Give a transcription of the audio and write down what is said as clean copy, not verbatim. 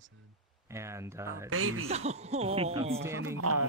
And baby. Outstanding.